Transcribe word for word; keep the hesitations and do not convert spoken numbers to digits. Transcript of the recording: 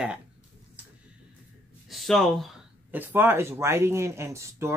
That. So as far as writing in and storing.